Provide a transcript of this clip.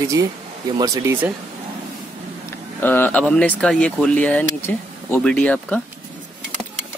लीजिए, ये मर्सिडीज़ है। अब हमने इसका ये खोल लिया है नीचे OBD आपका।